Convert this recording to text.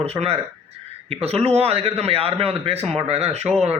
சொன்னார். இப்போ சொல்லுவோம், அதுக்கடுத்து நம்ம யாருமே வந்து பேச மாட்டோம். ஏன்னா ஷோ.